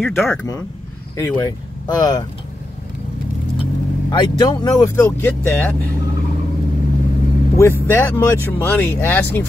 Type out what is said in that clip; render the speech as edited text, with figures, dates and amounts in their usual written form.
You're dark, Mom. Anyway, I don't know if they'll get that. With that much money asking.